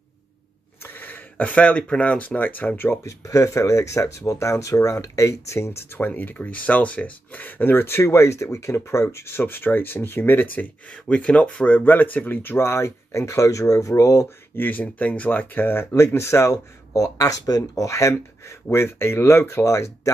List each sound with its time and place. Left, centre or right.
0.8 s speech: left
3.0 s speech: left
5.9 s speech: left
14.6 s speech: left